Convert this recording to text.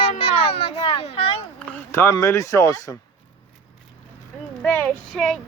Ben olmak istiyorum. Tamam, Melisa olsun. Beşe.